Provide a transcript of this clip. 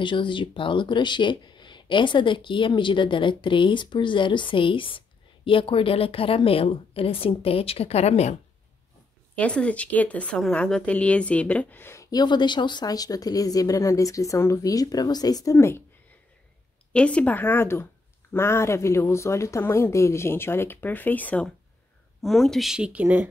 Josi de Paula Crochê. Essa daqui, a medida dela é 3 por 0,6 e a cor dela é caramelo, ela é sintética caramelo. Essas etiquetas são lá do Ateliê Zebra e eu vou deixar o site do Ateliê Zebra na descrição do vídeo para vocês também. Esse barrado maravilhoso, olha o tamanho dele, gente, olha que perfeição. Muito chique, né?